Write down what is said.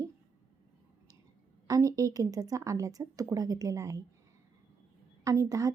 आणि 1 इंचाचा आल्याचा तुकडा घेतलेला आहे आणि 10.